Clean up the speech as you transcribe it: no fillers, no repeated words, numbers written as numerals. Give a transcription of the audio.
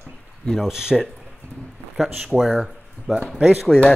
you know, sit cut square. But basically